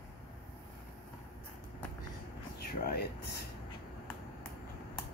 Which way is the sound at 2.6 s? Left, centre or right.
Left.